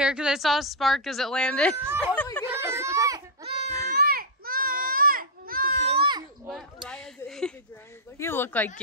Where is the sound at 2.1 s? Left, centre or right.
Centre.